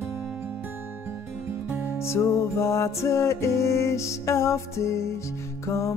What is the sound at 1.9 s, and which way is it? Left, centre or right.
Music, left.